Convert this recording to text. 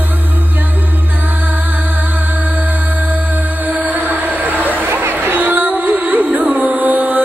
Dân ta lắm nỗi.